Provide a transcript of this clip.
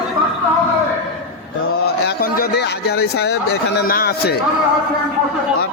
তো এখন যদি আজহারি সাহেব এখানে না আসে,